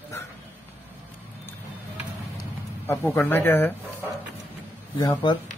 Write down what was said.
आपको करना क्या है, यहाँ पर।